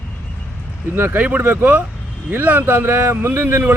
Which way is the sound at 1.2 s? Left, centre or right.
Right.